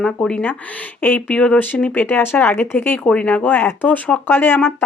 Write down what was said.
করি না। এই প্রিয়দর্শিনী পেটে আসার আগে থেকেই করি না গো। এত সকালে আমার।